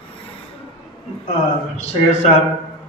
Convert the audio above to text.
Syed Saheb.